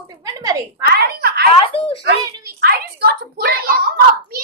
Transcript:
రండి మరి. I just got to put it on.